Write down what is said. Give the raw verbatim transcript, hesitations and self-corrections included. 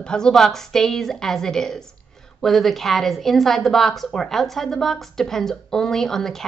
The puzzle box stays as it is. Whether the cat is inside the box or outside the box depends only on the cat.